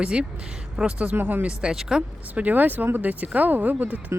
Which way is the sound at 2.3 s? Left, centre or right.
Right.